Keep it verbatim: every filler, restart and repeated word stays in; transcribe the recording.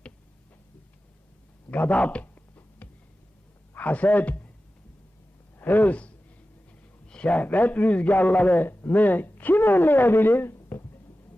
Gadap, haset, hırs, şehvet rüzgarlarını kim önleyebilir?